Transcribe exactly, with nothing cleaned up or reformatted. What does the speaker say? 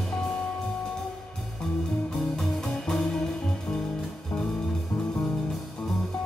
(no speech)